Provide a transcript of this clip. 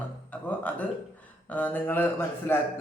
അപ്പോൾ അത് നിങ്ങൾ മനസ്സിലാക്കുക.